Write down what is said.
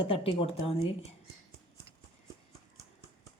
തട്ടി കൊടുത്താൽ മതി.